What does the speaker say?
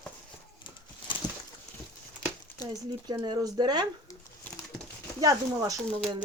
Та й зліплене роздерем. Я думала, що воно.